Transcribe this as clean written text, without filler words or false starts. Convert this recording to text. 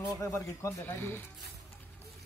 আপোনালোকে এবাৰ গেটখন দেখাই দিওঁ।